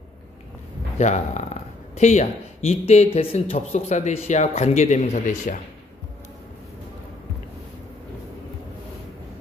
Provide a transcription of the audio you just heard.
자, 태희야, 이때 that은 접속사 that이야, 관계대명사 that이야?